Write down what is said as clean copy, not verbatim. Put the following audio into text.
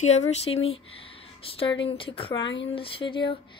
If you ever see me starting to cry in this video,